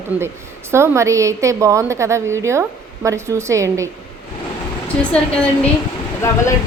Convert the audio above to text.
So మరి అయితే బాగుంది కదా వీడియో, మరి చూసేయండి. చూసారు కదండి రవ్వ లడ్డు.